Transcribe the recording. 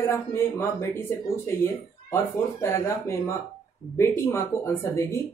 Paragraph में माँ बेटी से पूछ रही है और फोर्थ पैराग्राफ में माँ बेटी माँ को आंसर देगी।